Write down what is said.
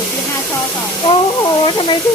ที่5ช่อ2 โอ้โหทำไม